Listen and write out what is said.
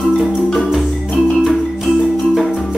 (no speech)